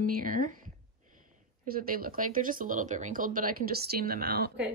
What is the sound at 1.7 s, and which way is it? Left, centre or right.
Speech, right.